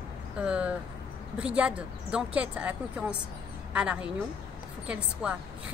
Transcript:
Brigade d'enquête à la concurrence à La Réunion, il faut qu'elle soit créée.